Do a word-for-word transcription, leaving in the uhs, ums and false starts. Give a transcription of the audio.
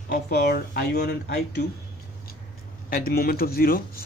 Of our I one and I two at the moment of zero.